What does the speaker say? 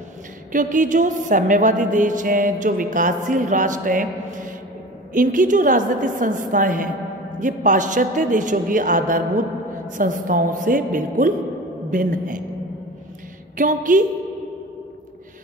क्योंकि जो साम्यवादी देश हैं, जो विकासशील राष्ट्र हैं, इनकी जो राजनीतिक संस्थाएं हैं ये पाश्चात्य देशों की आधारभूत संस्थाओं से बिल्कुल भिन्न हैं। क्योंकि।